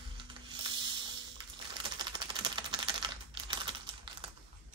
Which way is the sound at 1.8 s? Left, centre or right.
Centre.